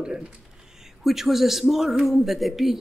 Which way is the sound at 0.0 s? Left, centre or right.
Centre.